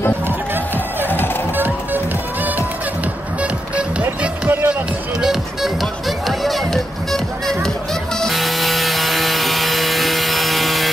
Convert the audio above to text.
Herkes yukarıya baksın şöyle. Yukarıya bakın.